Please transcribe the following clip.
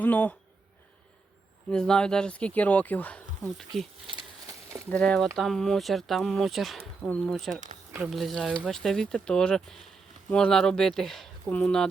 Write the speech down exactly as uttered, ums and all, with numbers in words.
Давно. Не знаю навіть, скільки років. Ось такі дерева, там мочар, там мочар. Вон мочар приближаю. Бачите, вітер теж можна робити, кому треба.